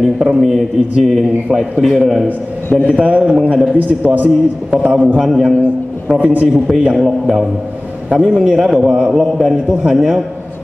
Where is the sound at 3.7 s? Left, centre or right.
Right.